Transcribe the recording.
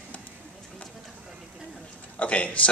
Okay, so.